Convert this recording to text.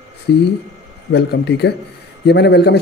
सी welcome, ठीक है। ये मैंने welcome.